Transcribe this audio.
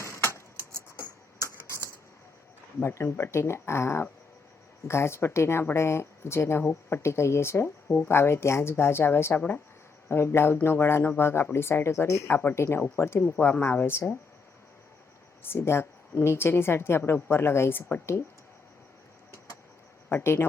Button પટ્ટીને, આ ગાજ પટ્ટીને આપણે જેને હૂક પટ્ટી કહીએ છીએ, હૂક આવે ત્યાં જ ગાજ આવે છે આપણે. હવે બ્લાઉઝનો ગળાનો ભાગ આપણી સાઈડ કરી આ પટ્ટીને ઉપરથી મૂકવામાં આવે છે. સીધા નીચેની સાઈડથી આપણે ઉપર લગાવીશું પટ્ટી. પટ્ટીને.